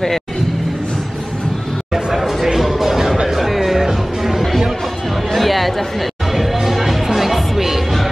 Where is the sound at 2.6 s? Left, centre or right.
Centre.